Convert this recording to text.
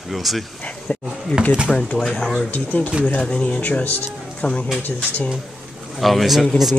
We're gonna see. Your good friend Dwight Howard, do you think he would have any interest coming here to this team? I know you're going to be